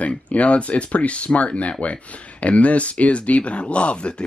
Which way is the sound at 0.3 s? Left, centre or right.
Left.